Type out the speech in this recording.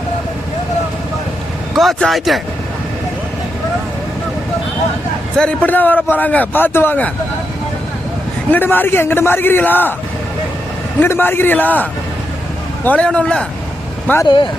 Coach ஆயிட்டேன். சரி, இப்படிதான் வர போறாங்க, பார்த்து வாங்க. இங்கிட்டு மாறிக்க, இங்கிட்டு மாறிக்கிறீங்களா? இங்கிட்டு மாறிக்கிறீங்களா? வளையணும்ல மாறு.